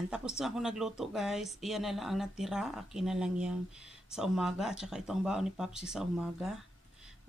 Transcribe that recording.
Tapos na ako nagluto, guys. Iyan na lang ang natira. Akin na lang yang sa umaga. At saka ito ang baon ni Papsi sa umaga.